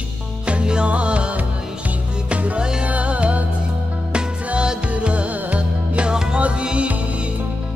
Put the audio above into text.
خلي عايش ذكرياتي، انت أدرى يا حبيبي.